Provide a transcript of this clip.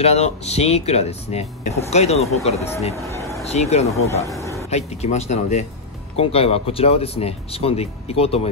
ちらの新イクラですね、北海道の方からですね、新イクラの方が入ってきましたので、今回はこちらをですね、仕込んでいこうと思います。